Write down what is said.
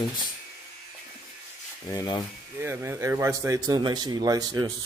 And yeah, man, everybody stay tuned. Make sure you like, share, and subscribe.